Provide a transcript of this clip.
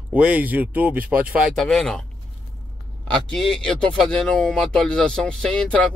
Waze, YouTube, Spotify, tá vendo? Ó? Aqui eu tô fazendo uma atualização sem entrar.